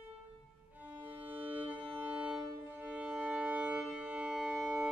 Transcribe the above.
(no speech)